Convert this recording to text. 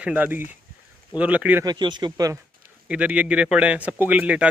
खिंडा दी, उधर लकड़ी रख रखी है उसके ऊपर, इधर ये गिरे पड़े हैं, सबको लेटा।